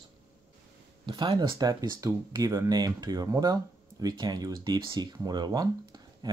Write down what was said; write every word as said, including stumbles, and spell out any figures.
The final step is to give a name to your model. We can use DeepSeek Model one.